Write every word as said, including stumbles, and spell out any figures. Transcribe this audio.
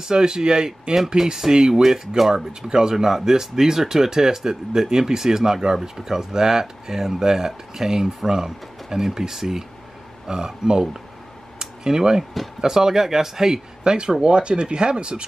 Associate M P C with garbage, because they're not. This, these are to attest that, that M P C is not garbage, because that and that came from an M P C uh, mold. Anyway, that's all I got, guys. Hey, thanks for watching. If you haven't subscribed,